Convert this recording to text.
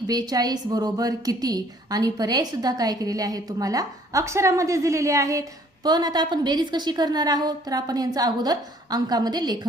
42 बरोबर किती? आणि पर्याय सुद्धा काय केलेले आहेत तुम्हाला अक्षरामध्ये दिलेले आहेत. पण आता आपण बेरीज कशी करणार आहोत? तर आपण यांचं अगोदर अंकामध्ये लेखन.